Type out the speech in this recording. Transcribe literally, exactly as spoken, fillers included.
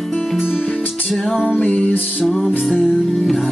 To tell me something.